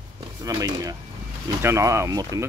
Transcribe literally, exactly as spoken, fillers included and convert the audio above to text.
Tức là mình mình cho nó ở một cái mức.